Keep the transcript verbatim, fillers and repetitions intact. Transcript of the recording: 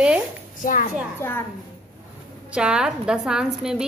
चार। चार। चार दशांश में भी।